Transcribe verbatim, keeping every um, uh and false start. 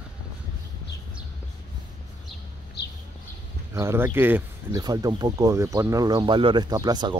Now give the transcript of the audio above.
La verdad que le falta un poco de ponerlo en valor a esta plaza.